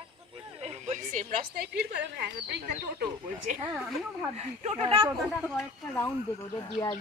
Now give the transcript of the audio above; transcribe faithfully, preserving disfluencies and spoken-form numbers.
বলছি সেম রাস্তায় ফিরবো? হ্যাঁ, ব্রিং the টোটো বলছে। হ্যাঁ, আমিও ভাবছি টোটোটা টোটোটা কয়েকটা রাউন্ড দেবো, ওদের দিয়ে।